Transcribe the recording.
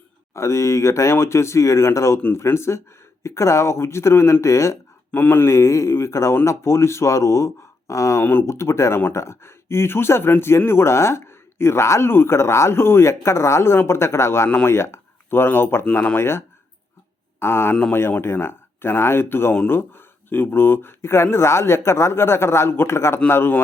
అది ఇక టైం వచ్చేసి 7 గంటలు అవుతుంది ఫ్రెండ్స్. ఇక్కడ ఒక విచిత్రం ఏంటంటే మమ్మల్ని ఇక్కడ ఉన్న పోలీసు వారు మమ్మల్ని గుర్తుపట్టారన్నమాట. ఈ చూసా ఫ్రెండ్స్, ఇవన్నీ కూడా ఈ రాళ్ళు, ఇక్కడ రాళ్ళు ఎక్కడ రాళ్ళు కనపడితే అక్కడ అన్నమయ్య దూరంగా అవపడుతుంది అన్నమయ్య. ఆ అన్నమయ్య అన్నమాట చాలా ఎత్తుగా ఉండు. ఇప్పుడు ఇక్కడ అన్ని రాళ్ళు, ఎక్కడ రాళ్ళు కడితే అక్కడ రాళ్ళు గుట్టలు కడుతున్నారు.